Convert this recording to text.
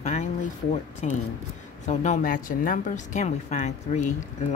Finally 14. So no matching numbers. Can we find three